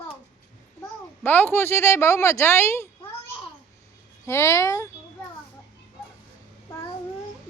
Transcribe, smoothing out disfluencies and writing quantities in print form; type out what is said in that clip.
બહુ ખુશી થઈ, બહુ મજા આવી હે.